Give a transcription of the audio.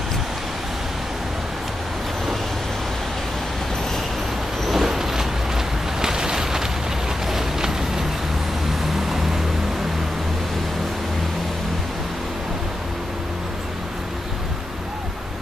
(no speech)